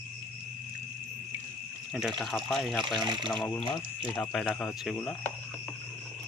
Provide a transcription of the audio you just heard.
এটা একটা হাপা, এই হাপায় অনেকগুলো মাগুর মাছ, এই হাপায় রাখা হচ্ছে এগুলা।